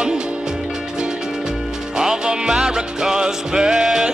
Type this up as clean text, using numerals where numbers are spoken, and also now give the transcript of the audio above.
Of America's best.